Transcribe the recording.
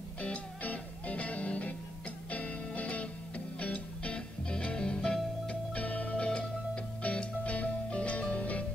(no speech)